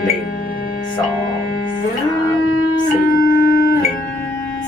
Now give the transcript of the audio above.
1 2 3 4 1